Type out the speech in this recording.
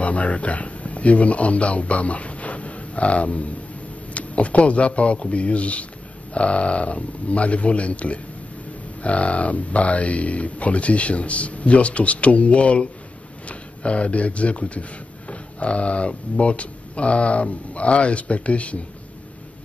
America, even under Obama. Of course, that power could be used malevolently by politicians just to stonewall the executive. But our expectation